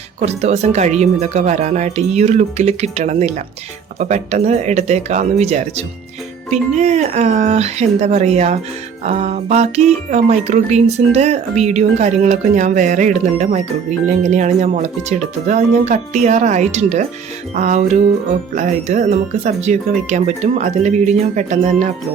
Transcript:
കുറച്ച് ദിവസം കഴിയും ഇതൊക്കെ വരാനായിട്ട്, ഈ ഒരു ലുക്കിൽ കിട്ടണമെന്നില്ല. അപ്പോൾ പെട്ടെന്ന് എടുത്തേക്കാമെന്ന് വിചാരിച്ചു. പിന്നെ എന്താ പറയുക, ബാക്കി മൈക്രോ ഗ്രീൻസിന്റെ വീഡിയോയും കാര്യങ്ങളൊക്കെ ഞാൻ വേറെ ഇടുന്നുണ്ട്. മൈക്രോ ഗ്രീൻ എങ്ങനെയാണ് ഞാൻ മുളപ്പിച്ചെടുത്തത്, അത് ഞാൻ കട്ട് ചെയ്യാറായിട്ടുണ്ട്. ആ ഒരു ഇത് നമുക്ക് സബ്ജിയൊക്കെ വെക്കാൻ പറ്റും. അതിന്റെ വീഡിയോ ഞാൻ പെട്ടെന്ന് തന്നെ അപ്ലോഡ്.